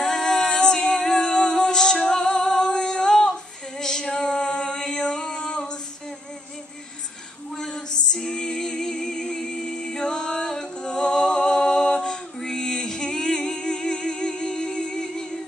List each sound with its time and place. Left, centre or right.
0.0 s music: centre
7.7 s music: centre